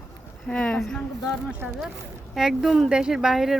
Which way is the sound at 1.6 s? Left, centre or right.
Centre.